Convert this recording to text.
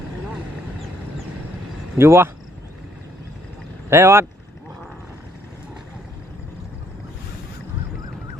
อยู่บ่ เฮ้ยวัด